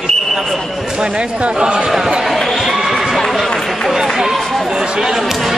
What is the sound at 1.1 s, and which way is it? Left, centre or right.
Speech, right.